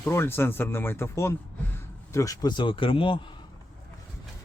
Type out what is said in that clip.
Контроль, сенсорний магнітофон, трьохшпицеве кермо.